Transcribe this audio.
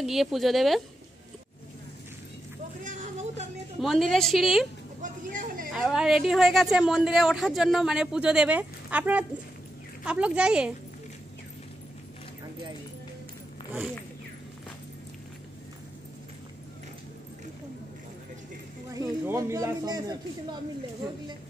গিয়ে পুজো দেবে। মন্দিরের সিঁড়ি, আর ওরা রেডি হয়ে গেছে মন্দিরে ওঠার জন্য, মানে পুজো দেবে। আপনারা आप लोग जाइए।